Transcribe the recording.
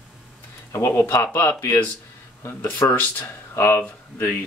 And what will pop up is the first of the